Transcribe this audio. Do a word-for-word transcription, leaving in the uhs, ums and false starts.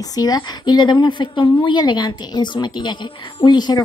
Y le da un efecto muy elegante en su maquillaje, un ligero.